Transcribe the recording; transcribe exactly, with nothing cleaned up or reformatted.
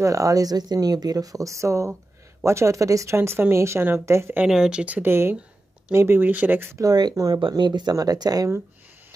Well, all is within you, beautiful soul. Watch out for this transformation of death energy today. Maybe we should explore it more, but maybe some other time.